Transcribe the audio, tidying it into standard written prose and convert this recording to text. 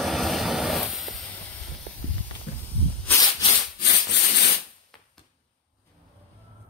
(no speech)